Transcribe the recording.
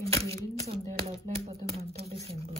Influence on their love life for the month of December.